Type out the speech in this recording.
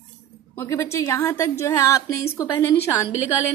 Okay बच्चे, यहाँ तक जो है आपने इसको पहले निशान भी लगा लेना।